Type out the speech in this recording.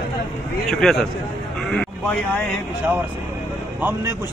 शुक्रिया सर। भाई आए हैं पेशावर से, हमने कुछ।